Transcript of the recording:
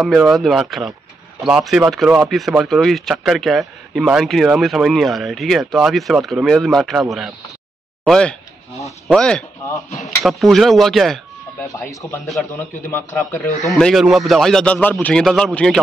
मेरा दिमाग खराब। अब आपसे बात करो, आप ही इससे बात करो कि चक्कर क्या है, ये मान क्यों नहीं रहा, मुझे समझ नहीं आ रहा है, ठीक है? तो आप इससे बात करो, मेरा दिमाग खराब हो रहा है। ओए, ओए, सब पूछ रहा है हुआ क्या है? अबे भाई इसको बंद कर दो ना, क्यों दिमाग खराब कर रहे हो तुम? नहीं करूंगा भाई, 10 बार पूछेंगे, 10 बार पूछेंगे क्या।